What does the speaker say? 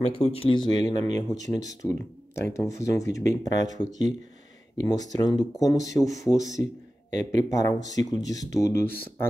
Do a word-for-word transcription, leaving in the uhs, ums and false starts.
Como é que eu utilizo ele na minha rotina de estudo, tá? Então vou fazer um vídeo bem prático aqui e mostrando como se eu fosse é, preparar um ciclo de estudos.